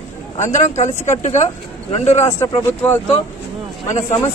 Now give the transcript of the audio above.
అందరం కలిసికట్టుగా రెండు రాష్ట్ర ప్రభుత్వాలతో మన సమస్య.